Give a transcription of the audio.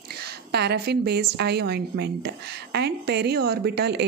Paraffin based eye ointment. And periorbital